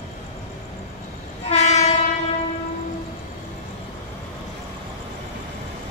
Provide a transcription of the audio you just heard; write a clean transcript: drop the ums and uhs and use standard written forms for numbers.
(no speech)